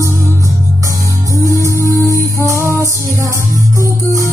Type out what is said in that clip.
古い星が僕。